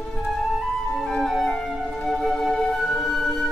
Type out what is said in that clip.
(no speech)